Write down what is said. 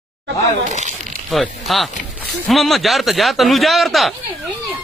అమ్మ జాగ్రత్త జాగ్రత్త, నువ్వు జాగ్రత్త.